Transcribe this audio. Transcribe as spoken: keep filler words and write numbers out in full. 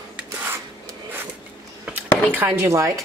Any kind you like.